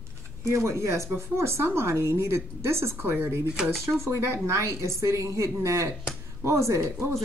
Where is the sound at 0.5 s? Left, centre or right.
Right.